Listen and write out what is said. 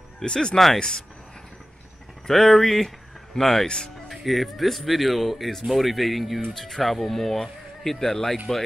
This is nice. Very nice. If this video is motivating you to travel more, hit that like button.